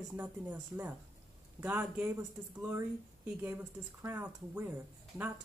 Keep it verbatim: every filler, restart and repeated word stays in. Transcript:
Nothing else left. God gave us this glory. He gave us this crown to wear, not